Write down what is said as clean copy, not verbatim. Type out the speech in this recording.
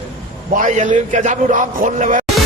บอยอย่าลืมกระชับลูกน้องคนเลยเว้ย